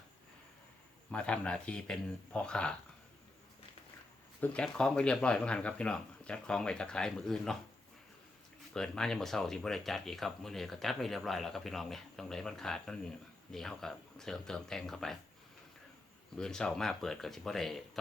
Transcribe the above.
มาทำหน้าที่เป็นพ่อค้า เพิ่งจัดของไปเรียบร้อยเหมือนกันครับพี่น้องจัดของไว้ถ้าขายมื้ออื่นเนาะ เปิดมายังมื้อเช้าสิบ่ได้จัดอีกครับมื้อนี้ก็จัดไว้เรียบร้อยแล้วครับพี่น้องเนี่ยตรงไหนมันขาดมันนี่เฮาก็เสริมเติมแต่งเข้าไป มื้อเช้ามาเปิดก็สิบ่ได้